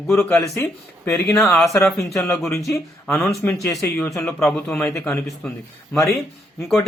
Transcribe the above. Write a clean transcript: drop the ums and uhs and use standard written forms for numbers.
ముగ్గురు కలిసి పెరిగిన ఆసరా పింఛన్ల గురించి అనౌన్స్మెంట్ చేసే యోచనలో ప్రభుత్వం అయితే కనిపిస్తుంది. మరి ఇంకోటి.